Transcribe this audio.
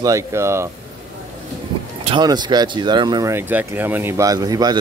Like a ton of scratchies. I don't remember exactly how many he buys, but he buys a